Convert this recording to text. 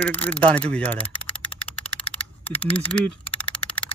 दाने चुगी जा रहा है। इतनी स्पीड।